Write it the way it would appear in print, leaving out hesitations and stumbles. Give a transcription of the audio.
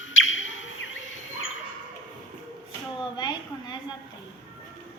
Соловейко не затих.